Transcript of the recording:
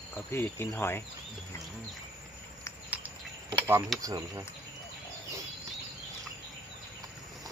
ก็พี่จะกินหอย ปลุกความฮึกเหิมใช่ไหม?